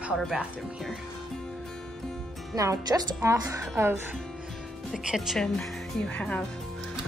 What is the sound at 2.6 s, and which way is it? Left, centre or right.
A woman's voice, right.